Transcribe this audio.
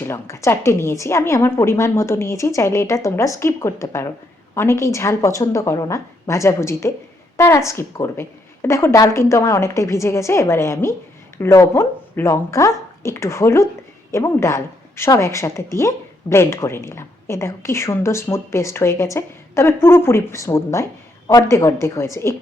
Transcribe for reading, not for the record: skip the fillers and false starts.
লঙ্কা চারটে নিয়েছি আমি, আমার পরিমাণ মতো নিয়েছি। চাইলে এটা তোমরা স্কিপ করতে পারো। অনেকেই ঝাল পছন্দ করো না ভাজাভুজিতে, তারা স্কিপ করবে। দেখো ডাল কিন্তু আমার অনেকটাই ভিজে গেছে। এবারে আমি লবণ, লঙ্কা, একটু হলুদ এবং ডাল সব একসাথে দিয়ে ব্লেন্ড করে নিলাম। এ দেখো কি সুন্দর স্মুথ পেস্ট হয়ে গেছে, তবে পুরোপুরি স্মুথ নয়, অর্ধেক অর্ধেক হয়েছে।